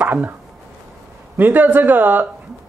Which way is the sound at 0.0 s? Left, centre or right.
Right.